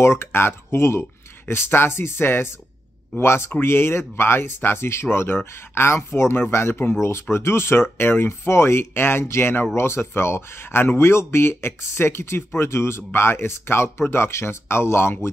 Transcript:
Work at Hulu. Stassi Says was created by Stassi Schroeder and former Vanderpump Rules producer Erin Foy and Jenna Rosenfeld, and will be executive produced by Scout Productions along with